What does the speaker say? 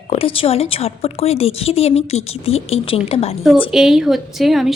তো চলো ঝটপট করে দেখিয়ে দিই আমি কী কী দিয়ে এই ড্রিঙ্কটা বানিয়েছি। তো এই হচ্ছে আমি।